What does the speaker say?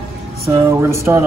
So we're gonna start